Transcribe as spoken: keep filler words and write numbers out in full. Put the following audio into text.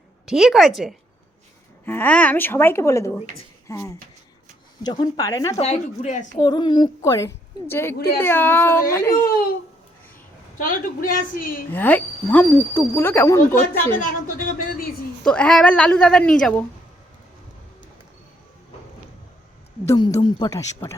ঠিক হয়েছে। হ্যাঁ, আমি সবাইকে বলে দেবো। হ্যাঁ, যখন পারে না তখন একটু ঘুরে আসি। করুণ মুখ করে যে একটু ঘুরে আসি। দাও, মানে চলো একটু ঘুরে আসি। হ্যাঁ মা, মুখ টুকগুলো কেমন করছে। যাবে না এখন, তোকে বেঁধে দিয়েছি। তো হ্যাঁ, এবার লালু দাদার নিয়ে যাবো। দুম দুম পটাশ পটাশ।